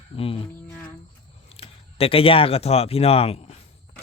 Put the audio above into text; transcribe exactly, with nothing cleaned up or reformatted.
อืม มีงาน แต่ก็ยากก็เถาะพี่น้อง